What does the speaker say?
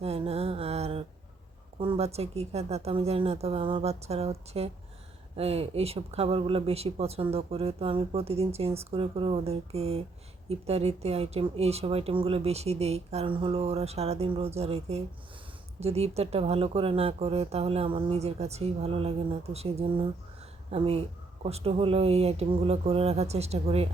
খায় না। আর কোন বাচ্চা কী খায় তা তো আমি জানি না, তবে আমার বাচ্চারা হচ্ছে এইসব খাবারগুলো বেশি পছন্দ করে। তো আমি প্রতিদিন চেঞ্জ করে করে ওদেরকে ইফতারিতে এইসব আইটেমগুলো বেশি দেই, কারণ হলো ওরা সারাদিন রোজা রেখে যদি ইফতারটা ভালো করে না করে তাহলে আমার নিজের কাছেই ভালো লাগে না। তো সেজন্য আমি কষ্ট হলেও এই আইটেমগুলো করে রাখার চেষ্টা করি।